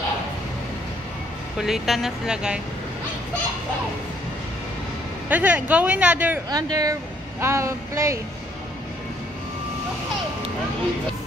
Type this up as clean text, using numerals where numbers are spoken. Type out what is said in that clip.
Kulitan na sila, guys. Kasi go in under play. Okay.